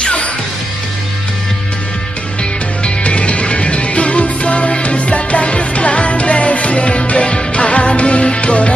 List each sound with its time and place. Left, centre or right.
0.0 s music: left
2.8 s music: left